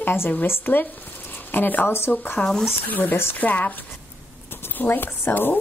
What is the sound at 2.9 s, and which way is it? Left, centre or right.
Speech, left.